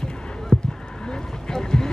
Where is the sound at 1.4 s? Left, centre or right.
Left.